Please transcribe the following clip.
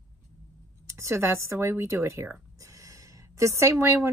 So that's the way we do it here. The same way when